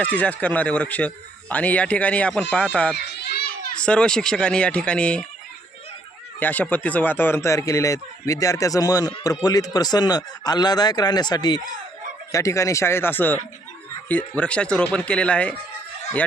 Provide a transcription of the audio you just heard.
जास्तीत जास्त करणारे वृक्ष. आणि या ठिकाणी आपण पाहत आहात, सर्व शिक्षकांनी या ठिकाणी या अशा पद्धतीचं वातावरण तयार केलेलं आहे. विद्यार्थ्याचं मन प्रफुल्लित, प्रसन्न, आल्हाददायक राहण्यासाठी या ठिकाणी शाळेत असं ही वृक्षाचं रोपण केलेलं आहे. या.